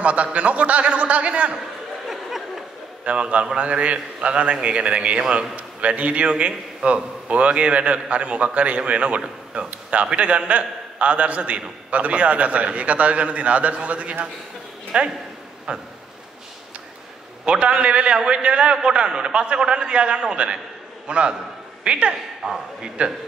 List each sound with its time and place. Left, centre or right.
0.0 s a man's voice: right
2.0 s a sound: centre
3.1 s a man's voice: right
14.9 s a man's voice: centre
17.5 s a man's voice: right
22.4 s a man's voice: centre